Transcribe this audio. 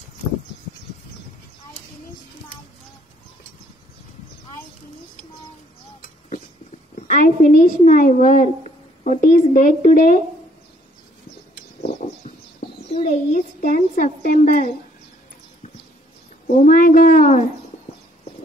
I finished my work. I finished my work. I finished my work. What is date today? Today is 10 September. Oh my God.